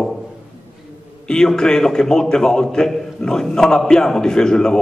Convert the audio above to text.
Io credo che molte volte noi non abbiamo difeso il lavoro.